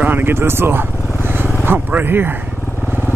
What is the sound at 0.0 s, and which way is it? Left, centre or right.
Vehicle, right.